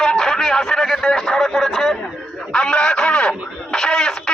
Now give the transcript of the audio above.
খুনি হাসিনাকে দেশ ছাড়া করেছে। আমরা এখনো সেই।